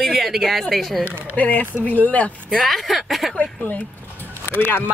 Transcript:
Leave you at the gas station. That has to be left quickly. We got.